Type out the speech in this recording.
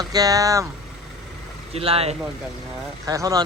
แก้ม กินอะไร นอนกันฮะ ใครเข้านอน